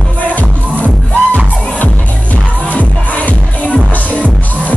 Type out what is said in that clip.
(no speech)